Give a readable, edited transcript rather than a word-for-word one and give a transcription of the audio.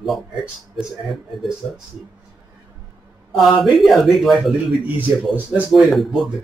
Log x, there's an M and there's a C. Maybe I'll make life a little bit easier for us. Let's go ahead and work the